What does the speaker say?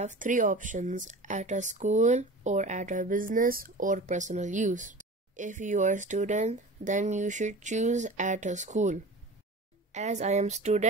Have three options: at a school or at a business or personal use. If you are a student, then you should choose at a school. As I am student,